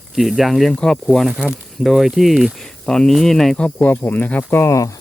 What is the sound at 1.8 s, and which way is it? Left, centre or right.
Speech, centre.